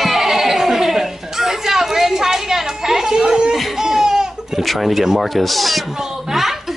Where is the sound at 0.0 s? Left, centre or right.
Centre.